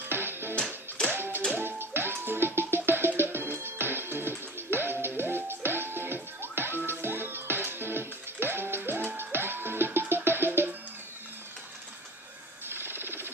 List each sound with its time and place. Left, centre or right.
0.1 s music: right
12.6 s jackhammer: right